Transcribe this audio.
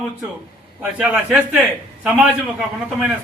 అలా చేస్తే సమాజం ఒక ఉన్నతమైన.